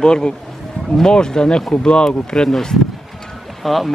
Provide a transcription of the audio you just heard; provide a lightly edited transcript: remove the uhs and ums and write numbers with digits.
Borbu, možda neku blagu prednost. A